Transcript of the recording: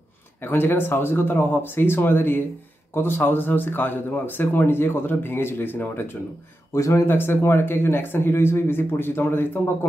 এখন যেখানে সাহসিকতার অভাব, সেই সময় দাঁড়িয়ে কত সাহসী সাহসী কাজ হতো এবং অক্ষয় কুমার নিজেকে কতটা ভেঙেছিল এই সিনেমাটার জন্য। ওই সময় কিন্তু অক্ষয় কুমারকে একজন অ্যাকশন হিরো হিসেবেই বেশি পরিচিত আমরা দেখতাম বা।